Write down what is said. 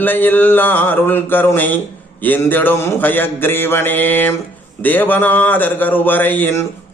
எல்லையில்லா அருள் கருணை எந்திடும் ஹயக்ரீவனே. தேவநாதர் கருவறையின்.